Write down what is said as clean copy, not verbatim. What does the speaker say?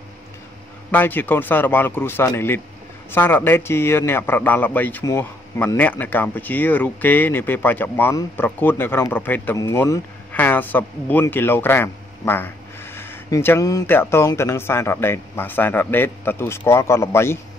ដែលជាកូនសិស្សរបស់លោកគ្រូសនអេលីត។ សារ៉ាដេតជាអ្នកប្រដាល់ល្បីឈ្មោះម្នាក់នៅកម្ពុជា។ រូបគេនាពេលបច្ចុប្បន្នប្រកួតនៅក្នុងប្រភេទទម្ងន់54គីឡូក្រាម។ បាទ អញ្ចឹងតាក់ទងទៅនឹងសែនរ៉ាដេត បាទ សែនរ៉ាដេតទទួលស្គាល់គាត់ល្បី។